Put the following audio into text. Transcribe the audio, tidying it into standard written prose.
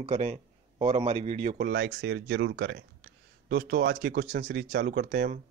करें और हमारी वीडियो को लाइक शेयर जरूर करें। दोस्तों आज के क्वेश्चन सीरीज चालू करते हैं हम।